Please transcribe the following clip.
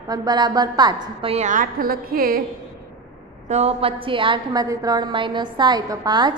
પણ બરાબર 5. તો અહીંયા 8 લખીએ તો પછી 8માંથી 3 માઇનસ થાય તો 5.